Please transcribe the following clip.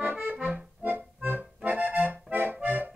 (no speech)